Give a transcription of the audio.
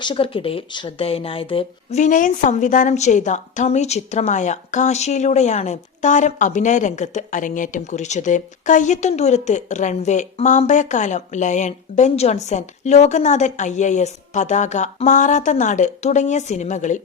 പ്രേക്ഷകർക്കിടയിൽ ശ്രദ്ധേയനായത്. വിനയൻ സംവിധാനം ചെയ്ത തമിഴ് ചിത്രമായ കാശിയിലൂടെയാണ് താരം അഭിനയ രംഗത്ത് അരങ്ങേറ്റം കുറിച്ചത്. കയ്യെത്തും ദൂരത്ത്, runway, മാമ്പഴക്കാലം, lion, Ben Johnson, Lokanathan IAS, പതാക, മാറാത്ത നാട് തുടങ്ങിയ സിനിമകളിൽ